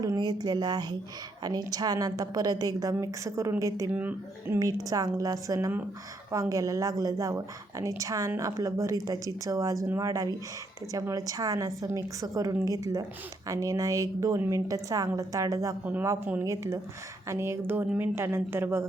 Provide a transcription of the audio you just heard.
घालून घेतलेलं आहे आणि छान आता परत एकदा मिक्स करून घेते. मीठ चांगलं असं ना वांग्याला लागलं जावं आणि छान आपलं भरिताची चव अजून वाढावी, त्याच्यामुळे छान असं मिक्स करून घेतलं आणि ना 1-2 मिनटं चांगलं ताट झाकून वाफवून घेतलं आणि 1-2 मिनटानंतर बघा.